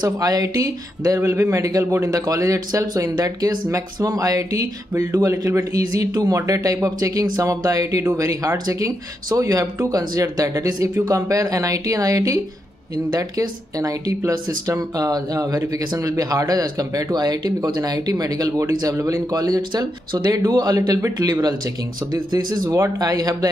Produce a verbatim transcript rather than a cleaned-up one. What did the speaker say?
Of I I T, there will be medical board in the college itself. So in that case, maximum I I T will do a little bit easy to moderate type of checking. Some of the I I T do very hard checking. So you have to consider that. That is, if you compare N I T and I I T, in that case N I T plus system uh, uh, verification will be harder as compared to I I T, because in I I T medical board is available in college itself, so they do a little bit liberal checking. So this, this is what I have the